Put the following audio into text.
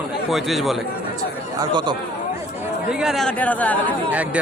35 বলে। আচ্ছা, আর কত? 1.5।